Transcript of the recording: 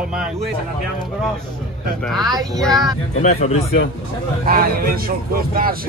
Due ce l'abbiamo grosso. Aia! Com'è, Fabrizio? Ah, che sono costarsi.